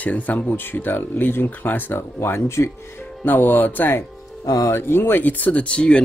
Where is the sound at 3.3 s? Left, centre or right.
Left.